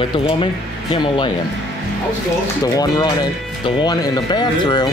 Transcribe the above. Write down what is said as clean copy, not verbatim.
With the woman, Himalayan. I was close. The one running, the one in the bathroom.